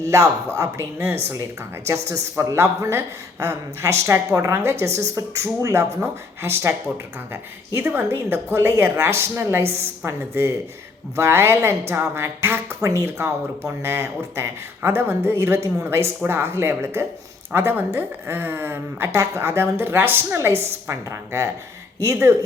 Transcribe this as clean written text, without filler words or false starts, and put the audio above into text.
Love அப்படின்னு சொல்லியிருக்காங்க. Justice for லவ்னு ஹேஷ்டேக் போடுறாங்க. Justice for true லவ்னு ஹேஷ்டேக் போட்டிருக்காங்க. இது வந்து இந்த கொலையை ரேஷ்னலைஸ் பண்ணுது. வயலண்ட்டாக அவன் அட்டாக் பண்ணியிருக்கான் ஒரு பொண்ணை ஒருத்தன். அதை வந்து 23 வயசு கூட ஆகலை அவளுக்கு. அதை வந்து அட்டாக், அதை வந்து ரேஷ்னலைஸ் பண்ணுறாங்க. இது.